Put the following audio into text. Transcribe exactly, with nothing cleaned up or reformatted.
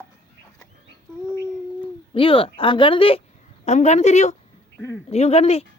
રિયુ, આ ગણ દે, આમ ગણ દે. રિયુ, રિયુ ગણ દે.